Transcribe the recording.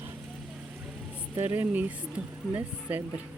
Старе місто, Несебр.